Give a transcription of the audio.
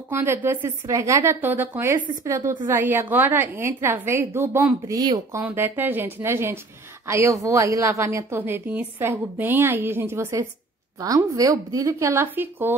Quando eu dou essa esfregada toda com esses produtos aí, agora entra a vez do Bombril com o detergente, né, gente? Aí eu vou aí lavar minha torneirinha, esfrego bem aí, gente. Vocês vão ver o brilho que ela ficou.